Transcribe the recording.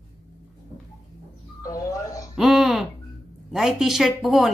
Naay t-shirt puhon.